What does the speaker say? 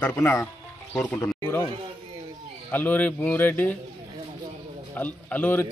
తరపున కోరుకుంటున్నాం. అల్లూరి భూమిరెడ్డి, అల్లూరి.